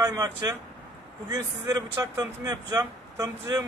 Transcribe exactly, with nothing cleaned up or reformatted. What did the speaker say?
Kaymakçı. Bugün sizlere bıçak tanıtımı yapacağım. Tanıtacağım